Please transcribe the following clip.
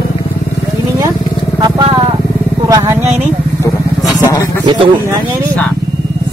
Ininya apa turahannya ini? Itu Ini.